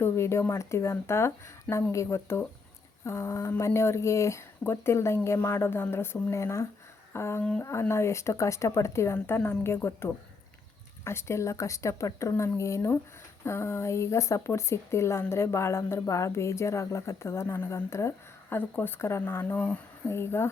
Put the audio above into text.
Video ಮಾಡ್ತೀವಿ ಅಂತ ನಮಗೆ ಗೊತ್ತು. ಮನೆಯವ್ರಿಗೆ ಗೊತ್ತಿಲ್ದಂಗೆ ಮಾಡೋದಂದ್ರೆ ಸುಮ್ಮನೆನಾ? ನಾವು ಎಷ್ಟು ಕಷ್ಟಪಡ್ತೀವಿ ಅಂತ ನಮಗೆ ಗೊತ್ತು. ಅಷ್ಟೆಲ್ಲ ಕಷ್ಟಪಟ್ಟರು ನಮಗೇನು ಈಗ ಸಪೋರ್ಟ್ ಸಿಗ್ತಿಲ್ಲ ಅಂದರೆ ಭಾಳ ಅಂದ್ರೆ ಭಾಳ ಬೇಜಾರಾಗ್ಲಕತ್ತದ ನನಗಂತ್ರ. ಅದಕ್ಕೋಸ್ಕರ ನಾನು ಈಗ.